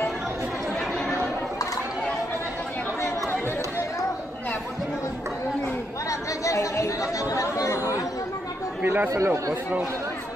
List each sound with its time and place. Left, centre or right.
6.0 s chatter: left
8.8 s chatter: right
9.1 s speech: right